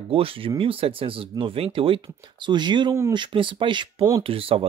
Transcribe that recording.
Agosto de 1798, surgiram nos principais pontos de Salvador.